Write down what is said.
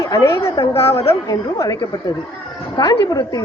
அநேக தங்காவதம் என்றும் அழைக்கப்பட்டது. காஞ்சிபுரத்தில்